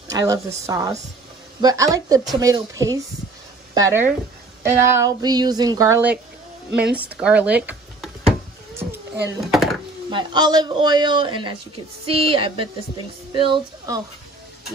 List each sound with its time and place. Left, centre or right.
0.1 s a man's voice: centre
9.2 s a child's voice: centre
10.1 s a man's voice: centre